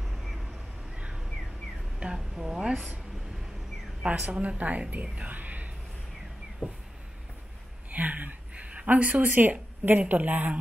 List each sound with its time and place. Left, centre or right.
0.0 s vehicle: centre
2.1 s a woman's voice: centre
4.1 s a woman's voice: right
5.3 s a sound: right
7.9 s a woman's voice: right